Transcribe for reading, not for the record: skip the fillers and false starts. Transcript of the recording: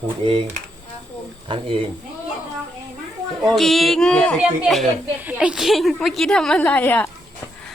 ขูดเอง หั่นเอง โอ้ กิ่ง ไอ้กิ่งเมื่อกี้ทำอะไรอ่ะ